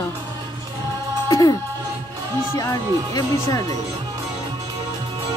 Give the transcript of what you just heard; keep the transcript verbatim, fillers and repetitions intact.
D C R D every Saturday.